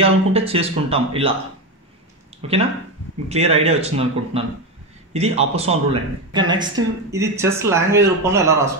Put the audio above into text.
చేయాలనుకుంటే చేసుకుంటాం ఇలా. ఓకేనా, మీకు క్లియర్ ఐడియా వచ్చింది అనుకుంటున్నాను. ఇది ఆపసాన్ రూల్ అండి. ఇంకా నెక్స్ట్ ఇది చెస్ లాంగ్వేజ్ రూపంలో ఎలా రాసుకో.